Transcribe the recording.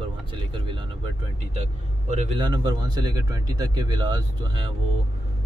1 से लेकर villa number 20 तक। और विला नंबर 1 से लेकर 20 तक के विलास जो हैं वो।